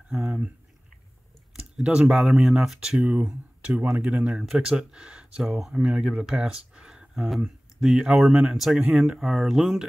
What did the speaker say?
It doesn't bother me enough to want to get in there and fix it, so I'm going to give it a pass. The hour, minute, and second hand are lumed,